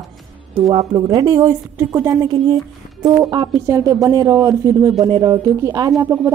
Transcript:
तो आप लोग रेडी हो इस ट्रिक को जानने के लिए? तो आप इस चैनल पे बने रहो और फिर में बने रहो, क्योंकि आज मैं आप लोग को बता।